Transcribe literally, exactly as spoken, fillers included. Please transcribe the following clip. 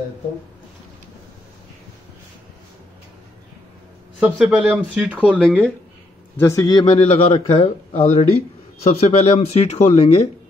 तो सबसे पहले हम सीट खोल लेंगे, जैसे कि ये मैंने लगा रखा है ऑलरेडी। सबसे पहले हम सीट खोल लेंगे।